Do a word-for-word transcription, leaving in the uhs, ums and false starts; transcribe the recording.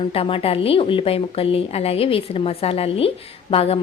టమాటాలని, ఉల్లిపాయ ముక్కల్ని, అలాగే వేసిన మసాలాల్ని బాగా.